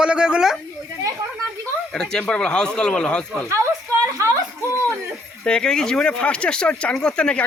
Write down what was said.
বলো গো এগুলো? এটা চেম্বার বলো, হাউস কল বলো, house call. House call, house full. তো এখানে কি জীবনে ফার্স্ট এসছো চান করতে নাকি?